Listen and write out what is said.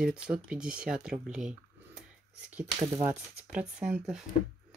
950 рублей. Скидка 20%.